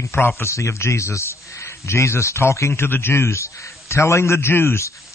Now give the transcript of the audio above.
Prophecy of Jesus. Jesus talking to the Jews, telling the Jews.